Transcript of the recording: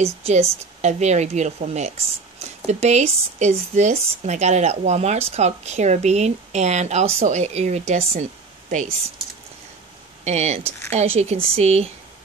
Is just a very beautiful mix. The base is this, and I got it at Walmart. It's called Caribean, and also an iridescent base. And as you can see,